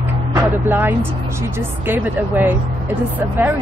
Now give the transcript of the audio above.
For the blind, she just gave it away. It is a very